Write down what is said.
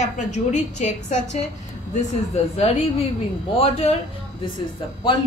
আপনার জরি checks আছে। This is the zari weaving border, this is the pallu.